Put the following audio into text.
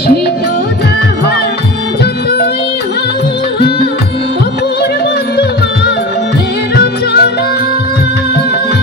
যাহা যতই হও অপূর্ব তোমার রচনা।